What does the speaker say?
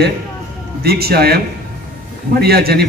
Deeksha M, Maria Jennifer.